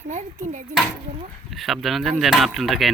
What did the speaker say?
তিনটা জিনিস করবো। সাবধানে যান যেন আপনাদেরকে।